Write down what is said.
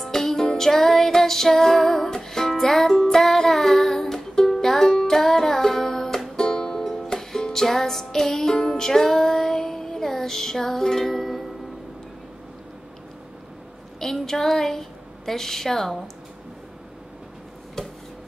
Enjoy the show. Da da da da da da. Just enjoy the show. Enjoy the show.